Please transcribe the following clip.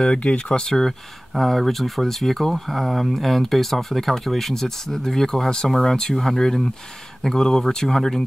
Gauge cluster originally for this vehicle, and based off of the calculations, the vehicle has somewhere around 200 and I think a little over 200.